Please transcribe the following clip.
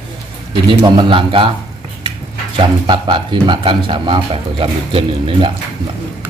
Ini momen langka jam 4 pagi makan sama Pak Samidin ini enggak.